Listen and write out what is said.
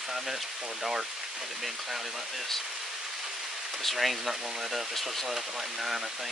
5 minutes before dark, with it being cloudy like this. This rain's not going to let up. It's supposed to let up at like 9, I think.